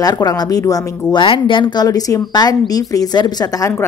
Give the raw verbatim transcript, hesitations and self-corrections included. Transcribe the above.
Kurang lebih dua mingguan, dan kalau disimpan di freezer bisa tahan kurang